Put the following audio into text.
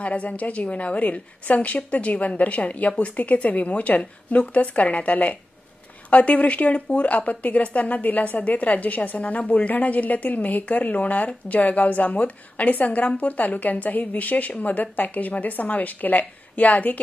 महाराजांच्या जीवनावरील संक्षिप्त जीवन दर्शन या पुस्तिकेचे विमोचन नुकतंच करण्यात आलंय. अतिवृष्टी आणि पूर आपत्तीग्रस्तांना दिलासा देत राज्य शासनानं बुलढाणा जिल्ह्यातील मेहकर, लोणार, जळगाव जामोद आणि संग्रामपूर तालुक्यांचाही विशेष मदत पॅकेजमध्ये समावेश केलाय. याआधी.